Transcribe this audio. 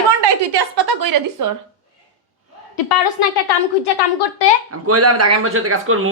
জীবনটাই তুই তেজপাতা কইরা দিছর। তুই পারস না একটা কাম খুঁজে কাম করতে? আমি কইলাম আগামী বছর কাজ করবো।